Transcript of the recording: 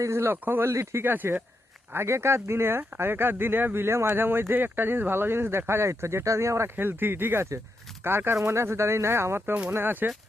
জিনিস লক্ষ্য করলি, ঠিক আছে, আগেকার দিনে বিলে মাঝে মধ্যে একটা জিনিস ভালো জিনিস দেখা যাইতো, যেটা নিয়ে আমরা খেলতি, ঠিক আছে। কার কার মনে আছে জানি না, আমার তো মনে আছে।